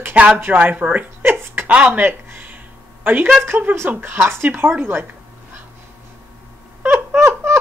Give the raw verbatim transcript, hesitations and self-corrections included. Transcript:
Cab driver in this comic. Are you guys coming from some costume party? Like...